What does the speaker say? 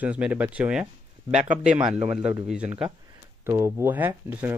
मेरे बचे हुए हैं, बैकअप डे मान लो मतलब रिवीजन का, तो वो है जिसमें।